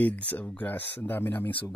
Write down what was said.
Blades of grass. Ang dami naming sugat.